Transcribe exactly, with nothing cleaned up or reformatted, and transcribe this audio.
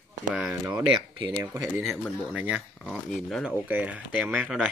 Mà nó đẹp thì anh em có thể liên hệ mình bộ này nha. Đó, nhìn rất là ok, tem mác nó đây.